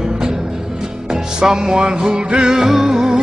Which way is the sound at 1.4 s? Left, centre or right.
Centre.